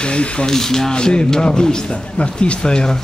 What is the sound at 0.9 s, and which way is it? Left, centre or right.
Speech, centre.